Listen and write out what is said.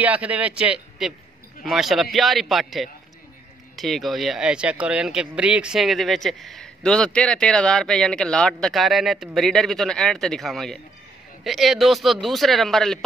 अख दे विच ते माशाअल्लाह प्यारी पट्ठ है। ठीक हो गया। ए चेक करो, यानी कि बरीक सिंह दे विच दोस्तों 13-13 हज़ार रुपये यानी कि लाट दिखा रहे हैं ते ब्रीडर भी तुहानू एंड ते दिखावांगे। ये दोस्तों दूसरे नंबर वाली।